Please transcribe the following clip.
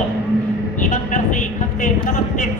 2番争い確定固まって。